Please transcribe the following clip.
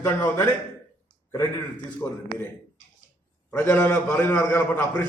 సిద్ధంగా ఉందని క్రెడిట్ తీసుకోండి మీరే. ప్రజలలో బలహీన వర్గాల పట్ల అప్రిషియేషన్.